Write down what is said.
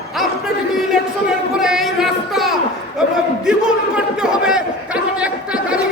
আপনি কিন্তু ইলেকশনের পরে এই রাস্তা দ্বিগুণ করতে হবে, কারণ একটা গাড়ি।